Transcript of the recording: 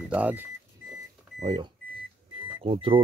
Idade. Olha, ó. Controle.